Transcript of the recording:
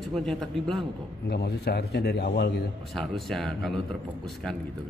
Cuma nyetak di belangko. Enggak, maksud seharusnya dari awal gitu. Seharusnya kalau terfokuskan gitu.